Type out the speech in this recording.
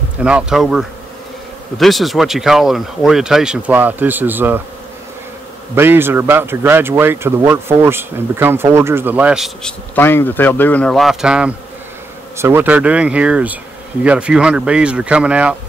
In October. But this is what you call an orientation flight. This is bees that are about to graduate to the workforce and become foragers, the last thing that they'll do in their lifetime. So what they're doing here is you got a few hundred bees that are coming out.